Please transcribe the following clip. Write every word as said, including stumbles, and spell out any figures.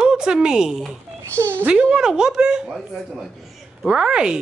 To me? Do you want a whooping? Why are you acting like that? Right.